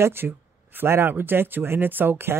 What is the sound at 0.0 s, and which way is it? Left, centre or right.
Speech, right.